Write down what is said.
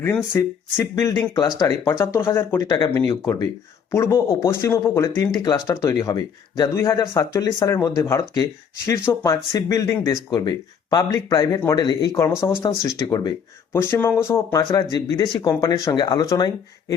Green sheep shipbuilding ক্লাস্টারে 75,000 কোটি টাকা বিনিয়োগ করবে। পূর্ব ও পশ্চিম উপকূলে তিনটি ক্লাস্টার তৈরি হবে, যা 2047 সালের মধ্যে ভারতকে শীর্ষ 5 শিপবিল্ডিং দেশ করবে। পাবলিক প্রাইভেট মডেলে এই কর্মসংস্থান সৃষ্টি করবে। পশ্চিমবঙ্গ সহ 5 রাজ্যে বিদেশি কোম্পানির সঙ্গে আলোচনায়।